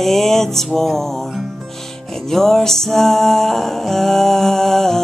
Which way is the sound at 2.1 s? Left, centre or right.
Centre.